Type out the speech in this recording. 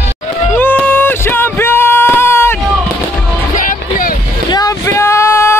Champion! Champion!